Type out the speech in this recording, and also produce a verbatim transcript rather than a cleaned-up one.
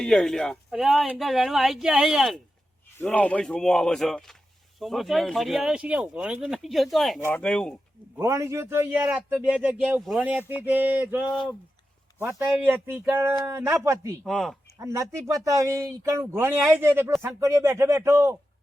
ગયા લ્યા. અરે આ એમના વેણમાં આવી ગયા હે યાર. જો ના ભાઈ, સોમો આવે છે. સોમો તો ફરી આવ્યો છે કે ઉઘરાણી તો નહીં જતો હોય. લાગે એવું. ઉઘરાણી જો તો યાર, આજ તો બે જગ્યાએ ઉઘરાણી હતી તે જો પતાવી હતી કણ ના પતી. હા. અને નથી પતાવી ઈ કણ ઉઘરાણી આવી જાય તો પેલો શંકરીયો બેઠો બેઠો.